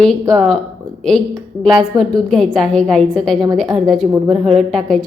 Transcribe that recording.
एक ग्लासभर दूध घ्यायचं आहे गाईचं, त्याच्यामध्ये अर्धा चिमूटभर हळद टाकायची.